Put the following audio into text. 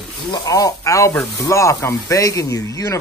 Albert Bloch, I'm begging you.